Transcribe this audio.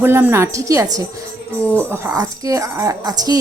বললাম না, ঠিকই আছে। তো আজকে।